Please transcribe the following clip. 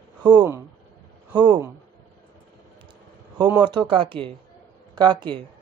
হুম, হুম। হুম অর্থ কাকে, কাকে।